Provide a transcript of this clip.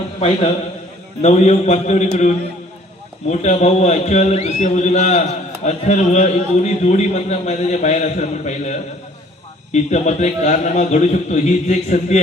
पाहिलं नवयुवक बासलवडीकडून मोठा भाऊ अचल, दुसऱ्या बाजूला अथर्व, ही दोन्ही जोडी मात्र मैदानाच्या बाहेर असं आपण पाहिलं. इथं मात्र एक कारनामा घडू शकतो, हीच एक संधी.